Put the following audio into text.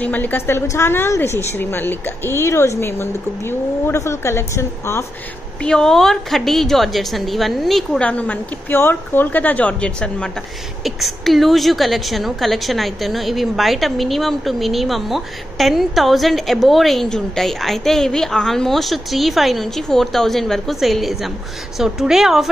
Sri Mallika's Telugu channel. This is Sri Mallika. ఈ రోజు మీ ముందుకు beautiful collection of pure khaddi georgettes అండి. ఇవన్నీ కూడాను మనకి ప్యూర్ కోల్కతా జార్జెట్స్ అనమాట. ఎక్స్క్లూజివ్ కలెక్షన్ అయితేను ఇవి బయట minimum to minimum 10,000 above range ఉంటాయి. అయితే ఇవి ఆల్మోస్ట్ 3,500 నుంచి 4,000 వరకు సేల్ చేసాము. So today offer.